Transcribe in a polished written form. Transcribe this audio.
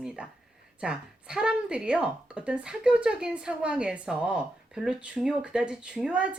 자, 사람들이요, 어떤 사교적인 상황에서 별로 그다지 중요하지